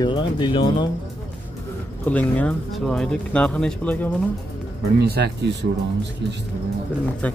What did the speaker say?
Lilonom qilingan, chiroyli. Narxi nechi pul ekan buni? 1800 so'ramiz, kelishtirib. 1800.